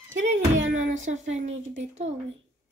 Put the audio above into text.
Quereria a nona sinfonia de Beethoven?